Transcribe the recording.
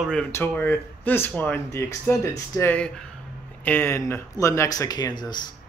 Room tour. This one, the extended stay in Lenexa, Kansas.